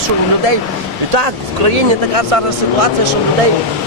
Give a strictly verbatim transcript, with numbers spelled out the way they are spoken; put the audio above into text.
Що в людей і так в країні така зараз ситуація, що в людей.